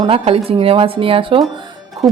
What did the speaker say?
না, খালি চিংড়ি মাছ নিয়ে আসো। খুব।